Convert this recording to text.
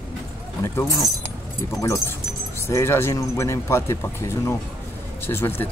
Conecto uno y pongo el otro. Ustedes hacen un buen empate para que eso no se suelte.